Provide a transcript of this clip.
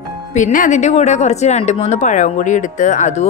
പിന്നെ അതിന്റെ കൂടെ കുറച്ച് 2-3 പഴവും കൂടി എടുത്ത് അതും.